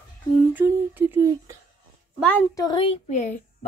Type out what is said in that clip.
Van terrible.